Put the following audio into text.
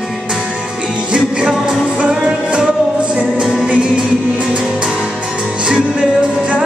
You comfort those in need. You lift